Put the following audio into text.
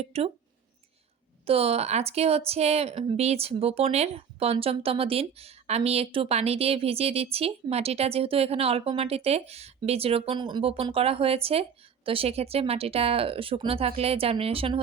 একটু। তো আজকে হচ্ছে বীজ বপনের পঞ্চমতম দিন। আমি একটু পানি দিয়ে ভিজিয়ে দিচ্ছি। মাটিটা যেহেতু এখানে অল্প মাটিতে বীজ বপন করা হয়েছে, তো সেক্ষেত্রে মাটিটা শুকনো থাকলে জার্মিনেশন।